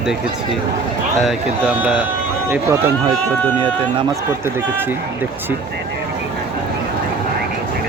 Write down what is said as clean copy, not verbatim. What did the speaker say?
দেখেছি, কিন্তু আমরা এই প্রথম হয়তো দুনিয়াতে নামাজ পড়তে দেখছি।